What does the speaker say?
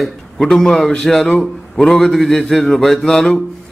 కుటుంబ విషయాలు పురోగతికి చేసే ప్రయత్నాలు.